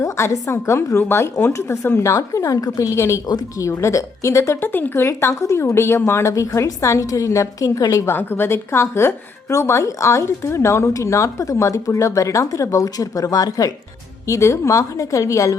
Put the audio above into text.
அரசாங்கம் ரூபாய் 1.44 பில்லியனை ஒதுக்கியுள்ளது. இந்த திட்டத்தின் கீழ் தகுதியுடைய மாணவிகள் சானிட்டரி நாப்கின்களை வாங்குவதற்காக ரூபாய் 1440 மதிப்புள்ள வருடாந்திர வவுச்சர் பெறுவார்கள். இது மாகாண கல்வி.